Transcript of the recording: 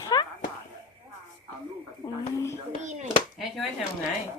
นี่หน่อย ให้ช่วยทำไง